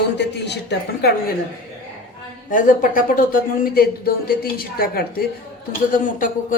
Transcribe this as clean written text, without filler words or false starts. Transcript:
2 ते 3 शिट्ट्या आपण काढून घेणार. ह्या जर पटापट होतात म्हणून मी ते 2 ते 3 शिट्ट्या काढते. तुमचा जर मोठा कुकर.